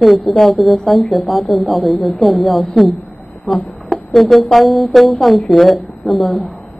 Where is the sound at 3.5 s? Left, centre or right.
Left.